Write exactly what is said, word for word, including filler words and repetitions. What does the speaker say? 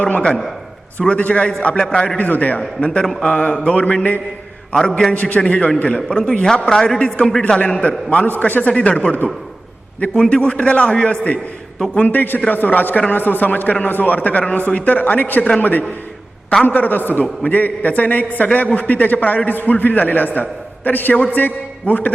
मकान सुरुवातीच्या काही आपल्या प्रायोरिटीज होत्या या. नंतर गव्हर्नमेंटने आरोग्य आणि शिक्षण हे जॉईन केलं. परंतु ह्या प्रायोरिटीज कंप्लीट झाल्यानंतर माणूस कशासाठी धडपडतो, म्हणजे कोणती गोष्ट त्याला हवी असते, तो कोणतेही क्षेत्र असो, राजकारण असो, समाजकारण असो, अर्थकारण असो, इतर अनेक क्षेत्रांमध्ये काम करत असतो तो. म्हणजे त्याचा ना एक सगळ्या गोष्टी त्याच्या प्रायोरिटीज फुलफिल झालेल्या असतात. तर शेवटचे एक गोष्ट.